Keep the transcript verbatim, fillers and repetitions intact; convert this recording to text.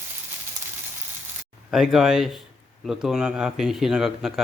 Hi guys, luto ng aking sinangag na.